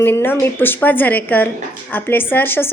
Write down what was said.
मी पुष्पा झरेकर आपले सहर्ष.